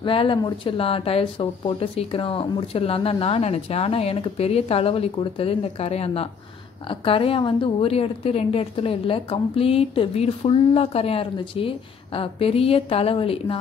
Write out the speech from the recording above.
வேலை முடிச்சிடலாம், டைல்ஸ் போட்டு சீக்கிரம் முடிச்சிடலாம் தான் நான் நினச்சேன். ஆனால் எனக்கு பெரிய தலைவலி கொடுத்தது இந்த கரையான் தான். கரையான் வந்து ஒரு இடத்து ரெண்டு இடத்துல இல்லை, கம்ப்ளீட் வீடு ஃபுல்லாக கரையான் இருந்துச்சு. பெரிய தலைவலி. நான்.